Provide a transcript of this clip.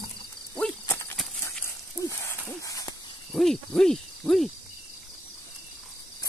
Uy. Uy. Uy. Uy. Uy.